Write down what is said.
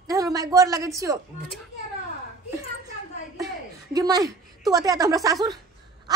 Hello my, गोर लगै छियो। गे माय, तू अते त हमरा सासुर।